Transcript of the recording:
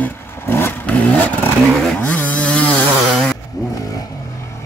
(no speech)